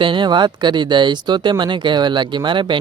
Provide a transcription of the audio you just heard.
તેને વાત કરી દઈશ. તો તે મને કહેવા લાગી, મારે.